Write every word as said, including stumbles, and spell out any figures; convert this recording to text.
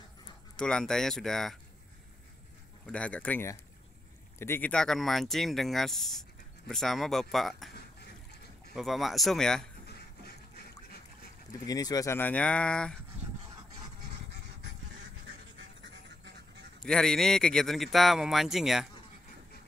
Itu lantainya sudah udah agak kering ya. Jadi kita akan mancing dengan bersama Bapak Bapak Maksum ya. Jadi begini suasananya. Jadi hari ini kegiatan kita memancing ya.